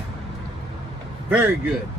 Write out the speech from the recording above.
Very good.